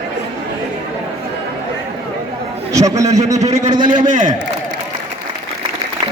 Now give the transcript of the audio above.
সকলের জন্য জোরে করতালি হবে।